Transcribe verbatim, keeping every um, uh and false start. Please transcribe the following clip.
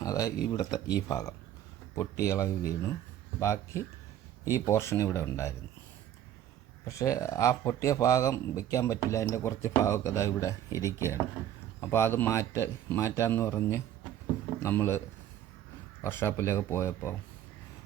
അതായത് ഇവിടുത്തെ ഈ ഭാഗം പൊട്ടി ഇളകി വീണു. ബാക്കി ഈ പോർഷൻ ഇവിടെ ഉണ്ടായിരുന്നു. പക്ഷേ ആ പൊട്ടിയ ഭാഗം വയ്ക്കാൻ പറ്റില്ല, അതിന്റെ കുറച്ച് ഭാഗമൊക്കെ ഇതാ ഇവിടെ ഇരിക്കുകയാണ്. അപ്പോൾ അത് മാറ്റ മാറ്റാമെന്ന് പറഞ്ഞ് നമ്മൾ വർക്ക്ഷോപ്പിലൊക്കെ പോയപ്പോൾ.